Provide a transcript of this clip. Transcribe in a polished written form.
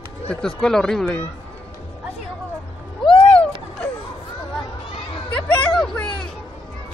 De tu escuela horrible. Así, huevo. ¿Qué pedo, güey?